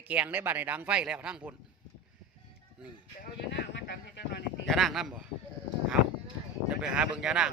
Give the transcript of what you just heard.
แกงได้บัดนี้ดังไฟแล้วทางพุ่น นี่ ไปเอายานางมาตำให้จักหน่อยหน่อยติ ยานางนำบ่ เอา จะไปหาเบิ่งยานาง